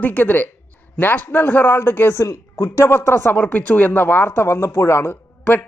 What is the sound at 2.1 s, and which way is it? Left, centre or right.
Speech, left.